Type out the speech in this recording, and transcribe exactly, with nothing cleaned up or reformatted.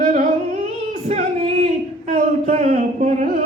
রং সানি আলতা পরা।